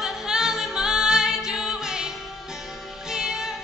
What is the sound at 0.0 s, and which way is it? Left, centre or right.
A capella, centre.